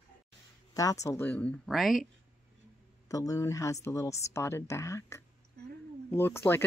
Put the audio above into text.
That's a loon, right? The loon has the little spotted back. Looks like